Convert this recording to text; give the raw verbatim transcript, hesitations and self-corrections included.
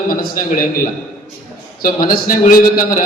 ಮನಸ್ಸಿನಾಗ ಉಳಿಯಂಗಿಲ್ಲ. ಸೊ ಮನಸ್ಸಿನಾಗ ಉಳಿಬೇಕಂದ್ರ.